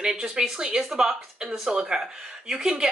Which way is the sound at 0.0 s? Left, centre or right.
Centre.